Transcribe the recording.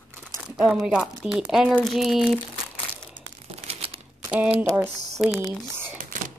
We got the energy and our sleeves.